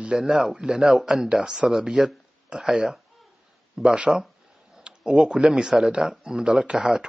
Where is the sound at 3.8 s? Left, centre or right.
Centre.